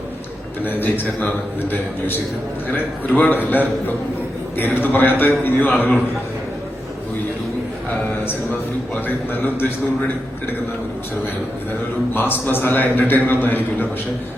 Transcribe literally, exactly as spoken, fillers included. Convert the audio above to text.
പിന്നെ ജേക്ക് ചേട്ടനാണ് ഇതിന്റെ മ്യൂസിക്. അങ്ങനെ ഒരുപാട് എല്ലാവരും, ഇപ്പം പേരെടുത്ത് പറയാത്ത ഇനിയും ആളുകളുണ്ട്. അപ്പോൾ ഈ ഒരു ആ, സിനിമ ഒരു വളരെ നല്ല ഉദ്ദേശത്തോടുകൂടി എടുക്കുന്ന ഒരു സിനിമയാണ്. ഇതൊരു മാസ് മസാല എന്റർടൈനർ ഒന്നായിരിക്കില്ല, പക്ഷെ.